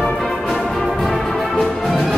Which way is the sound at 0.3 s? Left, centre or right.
Centre.